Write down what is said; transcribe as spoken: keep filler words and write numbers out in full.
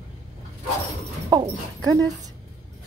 Oh my goodness.